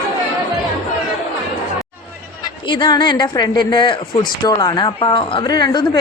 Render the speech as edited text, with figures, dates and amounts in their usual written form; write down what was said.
ഇതാണ് എന്റെ ഫ്രണ്ടിന്റെ ഫുഡ് സ്റ്റോളാണ്. അപ്പോൾ അവർ 2-3.